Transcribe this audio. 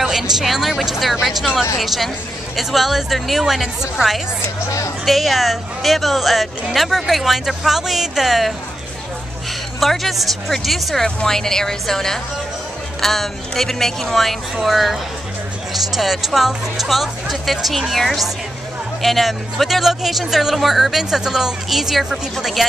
In Chandler, which is their original location, as well as their new one in Surprise. They have a number of great wines. They're probably the largest producer of wine in Arizona. They've been making wine for 12 to 15 years. And with their locations, they're a little more urban, so it's a little easier for people to get.